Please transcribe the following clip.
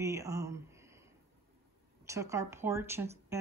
We took our porch and